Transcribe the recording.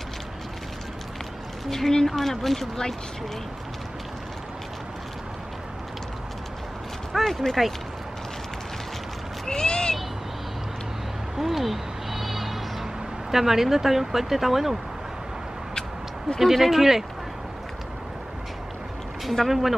Turning on a bunch of lights today. Ay, se me cae. Tamarindo está bien fuerte, está bueno. Y tiene chile. Está bien bueno.